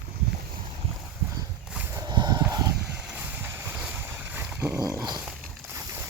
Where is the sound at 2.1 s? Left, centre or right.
Right.